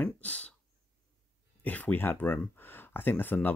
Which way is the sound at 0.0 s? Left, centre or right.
Left.